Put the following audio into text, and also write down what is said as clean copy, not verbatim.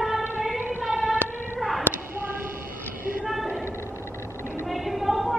Not do anything besides ask him to try. He just wants to do nothing. You make him go for